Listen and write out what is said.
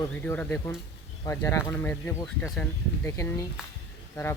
ভিডিওটা দেখুন, বা যারা এখনও মেদিনীপুর স্টেশন দেখেননি তারা।